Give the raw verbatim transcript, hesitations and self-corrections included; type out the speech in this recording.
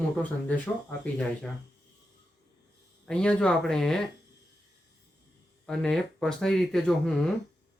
મોટો સંદેશો આપી જાય છે. અહીંયા જો આપણે અને પર્સનલી રીતે જો હું.